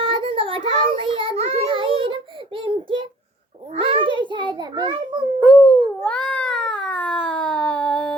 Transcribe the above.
Talha'nın da var. Talha'nınkini ayırdım. Benimki içeride. Wow.